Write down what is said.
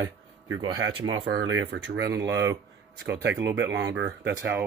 You're going to hatch them off early. If it's running low, it's going to take a little bit longer. That's how